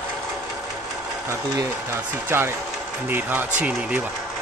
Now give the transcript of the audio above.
ဒါသူ့ရဲ့ဒါဆီကျတဲ့အနေထားအခြေအနေလေးပါ။